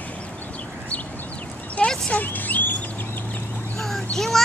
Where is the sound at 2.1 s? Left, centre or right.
Left.